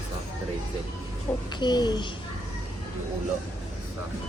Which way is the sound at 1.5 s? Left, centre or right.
Centre.